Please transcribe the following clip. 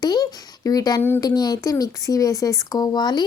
వీటన్నింటినీ అయితే మిక్సీ వేసేసుకోవాలి.